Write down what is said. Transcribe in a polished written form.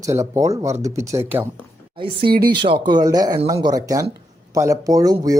ചിലപ്പോൾ വർദ്ധിപ്പിച്ചേക്കാം. ICD ഷോക്കുകളുടെ എണ്ണം കുറയ്ക്കാൻ പലപ്പോഴും.